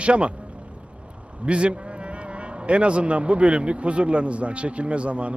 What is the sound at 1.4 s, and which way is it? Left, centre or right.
Speech, right.